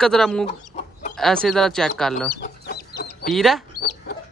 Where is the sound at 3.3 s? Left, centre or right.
Centre.